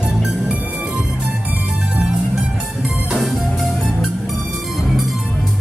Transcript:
(no speech)